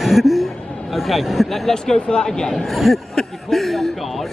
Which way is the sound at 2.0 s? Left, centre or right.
Centre.